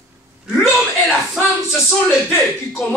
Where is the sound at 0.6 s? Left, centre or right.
Centre.